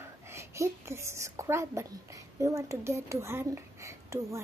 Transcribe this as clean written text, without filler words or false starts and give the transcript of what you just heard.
Hit the subscribe button. We want to get to 100 to